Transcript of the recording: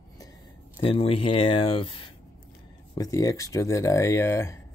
Then we have, with the extra that I